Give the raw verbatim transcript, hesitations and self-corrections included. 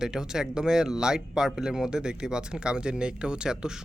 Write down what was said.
এটা হচ্ছে একদমই লাইট পার্পেলের মধ্যে দেখতে পাচ্ছেন। কামিজের নেকটা হচ্ছে এত।